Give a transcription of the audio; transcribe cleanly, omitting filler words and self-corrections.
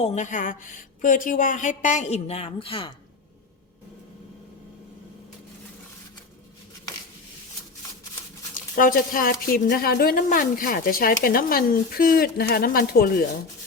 งนะคะ เพื่อที่ว่าให้แป้งอิ่มน้ำค่ะ เราจะทาพิมพ์นะคะด้วยน้ำมันค่ะ จะใช้เป็นน้ำมันพืชนะคะ น้ำมันถั่วเหลือง